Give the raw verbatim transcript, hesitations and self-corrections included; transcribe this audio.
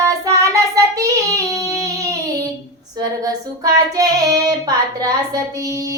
सानसती, स्वर्ग सुखाचे पात्र असती.